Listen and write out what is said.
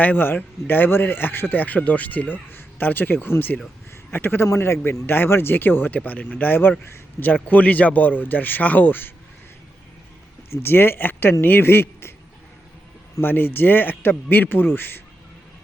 ড্রাইভারের 100-তে 110 ছিল, তার চোখে ঘুম ছিল। একটা কথা মনে রাখবেন, ড্রাইভার যে কেউ হতে পারে না। ড্রাইভার যার কলিজা বড়, যার সাহস, যে একটা নির্ভীক, মানে যে একটা বীর পুরুষ।